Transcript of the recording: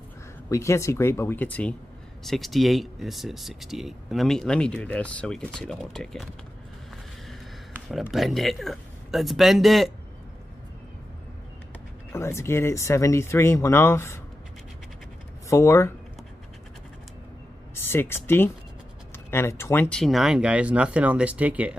We can't see great, but we could see. 68. This is 68. And let me do this so we can see the whole ticket. I'm gonna bend it. Let's bend it. Let's get it. 73. One off. 4. 60. And a 29, guys. Nothing on this ticket.